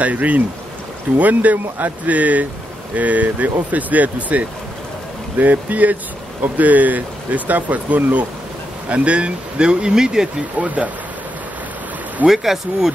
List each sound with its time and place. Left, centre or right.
0.0 s speech: right; by 10.3 s centre
12.3 s speech: centre